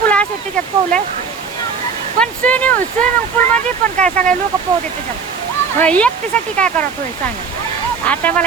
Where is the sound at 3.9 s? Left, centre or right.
Right.